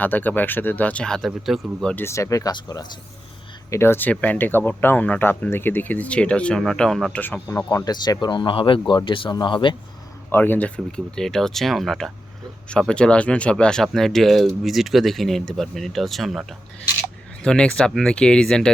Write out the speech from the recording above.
হাতা কাপড় একসাথে দেওয়া আছে, হাতের ভিতরে খুবই গর্জিয়াস টাইপের কাজ করা আছে। এটা হচ্ছে প্যান্টের কাপড়টা, ওড়নাটা আপনাদেরকে দেখিয়ে দিচ্ছি। এটা হচ্ছে ওড়নাটা, ওড়নাটা সম্পূর্ণ কন্ট্রাস্ট টাইপের ওড়না হবে, গর্জিয়াস ওড়না হবে, অর্গেনজা ফেব্রিকের ভিতরে। এটা হচ্ছে ওড়নাটা। শপে চলে আসবেন, শপে আসে আপনি ভিজিট করে দেখে নিয়ে নিতে পারবেন। এটা হচ্ছে ওড়নাটা। তো নেক্সট আপনাদেরকে এই ডিজাইনটা।